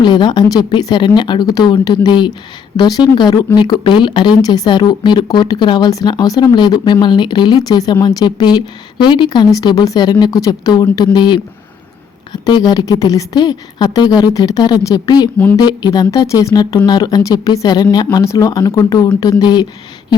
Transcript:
లేదా అని చెప్పి శరణ్య అడుగుతూ ఉంటుంది. దర్శన్ గారు మీకు బెయిల్ అరేంజ్ చేశారు, మీరు కోర్టుకు రావాల్సిన అవసరం లేదు, మిమ్మల్ని రిలీజ్ చేశామని చెప్పి లేడీ కానిస్టేబుల్ శరణ్యకు చెప్తూ ఉంటుంది. అత్తయ్య గారికి తెలిస్తే అత్తయ్య గారు తిడతారని చెప్పి ముందే ఇదంతా చేసినట్టున్నారు అని చెప్పి శరణ్య మనసులో అనుకుంటూ ఉంటుంది.